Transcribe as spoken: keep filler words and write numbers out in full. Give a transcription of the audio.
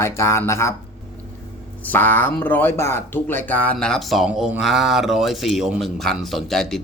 ายการนะครับ สามร้อย บาททุกรายการนะครับ สอง องค์ ห้าร้อย สี่ องค์ หนึ่งพัน สนใจติด